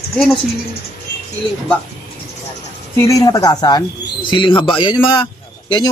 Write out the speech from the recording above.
Ayan o, siling haba. Siling na tagasan. Siling haba. Yan yung.